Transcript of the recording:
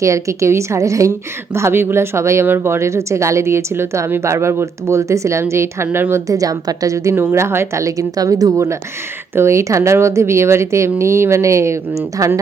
আর কি কেউই ছাড়ে নাই, ভাবিগুলা সবাই আমার বরের হচ্ছে গালে দিয়েছিল। তো আমি বারবার বলতেছিলাম যে এই ঠান্ডার মধ্যে জাম্পারটা যদি নোংরা হয় তাহলে কিন্তু আমি ধুবো না। তো এই ঠান্ডার মধ্যে বিয়েবাড়িতে এমনি মানে ঠান্ডা।